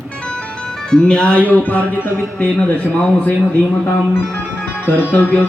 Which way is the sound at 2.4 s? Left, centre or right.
Centre.